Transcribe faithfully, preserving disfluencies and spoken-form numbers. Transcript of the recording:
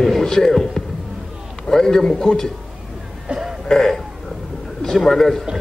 Muchero wainge mukute. Eh, ndichibva ndati.